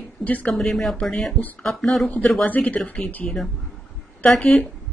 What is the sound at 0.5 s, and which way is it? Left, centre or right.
Speech, centre.